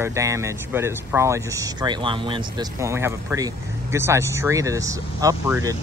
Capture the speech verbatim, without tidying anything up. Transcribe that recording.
Damage, but it was probably just straight line winds at this point. We have a pretty good sized tree that is uprooted.